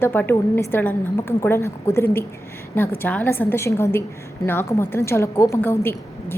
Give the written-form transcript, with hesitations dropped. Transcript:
పాటు ఉండనిస్తాడన్న నమ్మకం కూడా నాకు కుదిరింది. నాకు చాలా సంతోషంగా ఉంది. నాకు మాత్రం చాలా కోపంగా ఉంది.